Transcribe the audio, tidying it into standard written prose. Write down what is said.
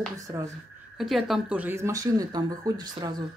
Обувь сразу. Хотя там тоже из машины там выходишь сразу.